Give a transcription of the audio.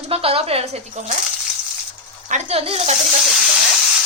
கொஞ்சமாக கருவேப்பிலை சேர்த்திக்கோங்க. அடுத்து வந்து இதில் கத்திரிக்காய் சேர்த்திக்கோங்க.